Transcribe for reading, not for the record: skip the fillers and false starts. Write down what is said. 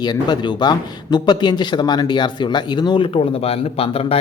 80 രൂപ. 35% DRC ഉള്ള 200 litre കൊള്ളുന്ന പാലിന് 12.